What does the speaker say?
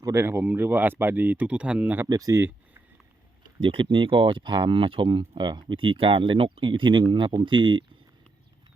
ก็ได้นะครับผมหรือว่าสบายดีทุกๆท่านนะครับ FC เดี๋ยวคลิปนี้ก็จะพามาชมวิธีการเล่นนกอีกวิธีหนึ่งนะครับผมที่